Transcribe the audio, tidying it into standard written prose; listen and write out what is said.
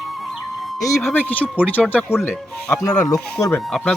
এইভাবে কিছু পরিচর্যা করলে আপনারা লক্ষ্য করবেন আপনার।